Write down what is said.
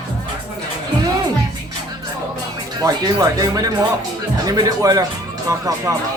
อร่อยจริงอร่อยจริงไม่ได้โม้อันนี้ไม่ได้อวยเลยชอบชอบชอบ